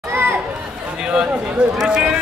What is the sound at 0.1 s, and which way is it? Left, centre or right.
Chatter, right.